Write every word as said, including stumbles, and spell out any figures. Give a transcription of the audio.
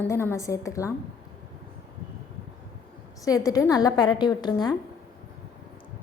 வந்து நம்ம சேர்த்துக்கலாம். சேர்த்துட்டு நல்லா பெரட்டி விட்டுருங்க.